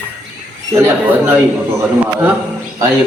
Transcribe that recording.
અલ્યા, ભજ નહીં તો હજુ મારે. હા? આ એક.